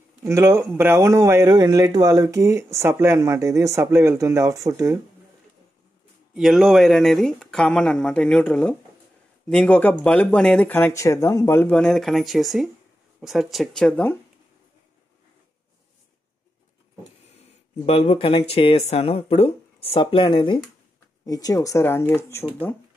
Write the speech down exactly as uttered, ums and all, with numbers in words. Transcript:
ఇందులో brown wire inlet వాల్వ్కి supply అనమాట. ఇది సప్లై వెళ్తుంది output. Yellow wire అనేది కామన్ అనమాట, న్యూట్రల్. దీనికి ఒక బల్బ్ అనేది కనెక్ట్ చేద్దాం. బల్బ్ అనేది కనెక్ట్ చేసి ఒకసారి చెక్ చేద్దాం. బల్బు కనెక్ట్ చేస్తాను. ఇప్పుడు సప్లై అనేది ఇచ్చి ఒకసారి ఆన్ చేసి చూద్దాం.